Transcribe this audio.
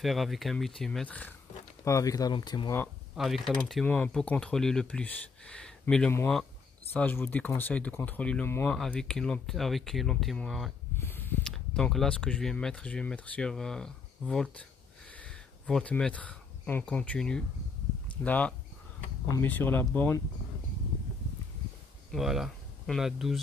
Faire avec un multimètre, pas avec la lampe témoin. Avec la lampe témoin, on peut contrôler le plus, mais le moins, ça je vous déconseille de contrôler le moins avec une lampe témoin. Ouais. Donc là, ce que je vais mettre sur voltmètre en continu. Là, on met sur la borne. Voilà, on a 12.